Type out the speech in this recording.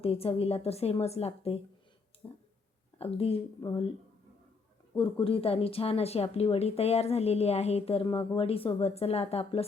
ते चवीला तर सेमच लागते. अगदी कुरकुरीत आणि छान अशी आपली वडी तयार झालेली आहे. तर मग वडीसोबत चला आता आपलं.